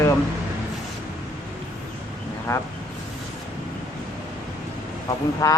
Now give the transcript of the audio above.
ม นะครับ ขอบคุณครับ